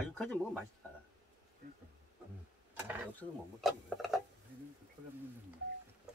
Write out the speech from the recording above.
이거 커져 먹으면 맛있다. 그러니까. 없어서 못 먹지. 이건 초장 넣으면 맛있겠다.